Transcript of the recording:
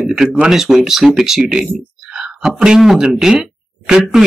Thread 1 is going to sleep execute అయింది. అప్పుడు ఏమవుతుందంటే థ్రెడ్ 2.